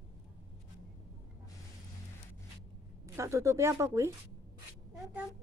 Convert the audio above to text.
Tak tutupi apa kuwi? Tutup.